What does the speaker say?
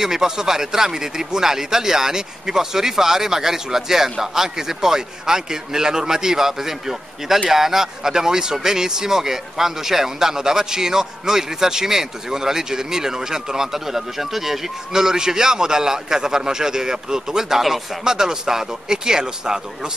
Io mi posso fare tramite i tribunali italiani, mi posso rifare magari sull'azienda, anche se poi anche nella normativa per esempio italiana abbiamo visto benissimo che quando c'è un danno da vaccino noi il risarcimento secondo la legge del 1992, la 210, non lo riceviamo dalla casa farmaceutica che ha prodotto quel danno, ma dallo Stato. E chi è lo Stato? Lo